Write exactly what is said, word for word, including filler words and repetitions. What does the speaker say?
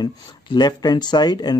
Left hand side and